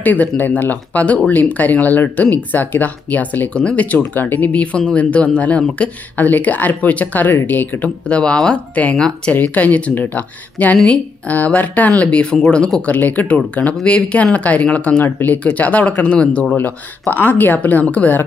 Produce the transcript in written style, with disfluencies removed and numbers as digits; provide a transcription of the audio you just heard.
ചെയ്തിട്ടുണ്ടായിരുന്നല്ലോ. അപ്പോൾ അത് ഉള്ളിയും കാര്യങ്ങളെല്ലാം ഇട്ട് മിക്സാക്കിയതാ ഗ്യാസിലേക്കൊന്ന് വെച്ച് കൊടുക്കാണ്ട്. ഇനി ബീഫൊന്ന് വെന്ത് വന്നാൽ നമുക്ക് അതിലേക്ക് അരപ്പൊഴിച്ച കറി റെഡിയായി കിട്ടും. ഇത് വാവ തേങ്ങ ചിരവി കഴിഞ്ഞിട്ടുണ്ട് കേട്ടോ. ഞാനിനി വരട്ടാനുള്ള ബീഫും കൂടെ ഒന്ന് കുക്കറിലേക്ക് ഇട്ട് കൊടുക്കുകയാണ്. അപ്പോൾ വേവിക്കാനുള്ള കാര്യങ്ങളൊക്കെ അങ്ങ് അടുപ്പിലേക്ക് വെച്ചാൽ അത് അവിടെ കിടന്ന് വെന്തോളുമല്ലോ. അപ്പോൾ ആ ഗ്യാപ്പിൽ നമുക്ക് വേറെ